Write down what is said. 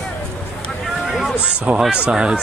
So offside.